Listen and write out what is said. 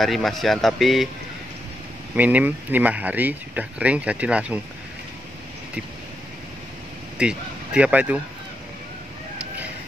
Hari masian, tapi minim 5 hari sudah kering, jadi langsung di apa itu?